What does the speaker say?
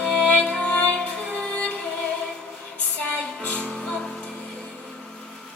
애달프게 쌓인 추억들.